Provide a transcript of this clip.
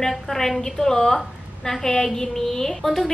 Keren gitu loh. Nah, kayak gini. Untuk